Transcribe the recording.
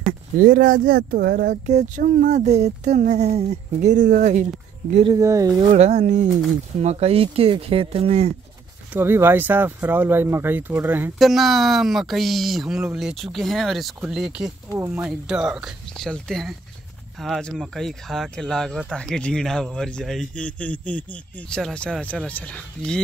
ये राजा तोहरा के चुम्मा देत में गिर गई ओढ़नी मकई के खेत में। तो अभी भाई साहब राहुल भाई मकई तोड़ रहे हैं। इतना मकई हम लोग ले चुके हैं और इसको लेके ओ my dog चलते हैं। आज मकई खा के लागत आके ढीढ़ा भर जाई। चला चला चला चला। ये।